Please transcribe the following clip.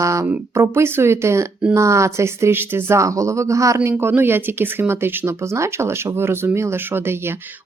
Прописуєте на цій стрічці заголовок гарненько. Ну, я тільки схематично позначила, щоб ви розуміли, що де є.